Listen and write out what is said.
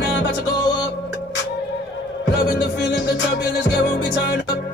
Now I'm about to go up. Loving the feeling, the turbulence, get when we turn up.